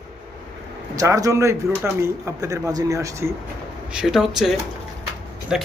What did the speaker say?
যার জন্য এই ভিডিওটা আমি আপনাদের মাঝে নিয়ে আসছি সেটা হচ্ছে, দেখেন।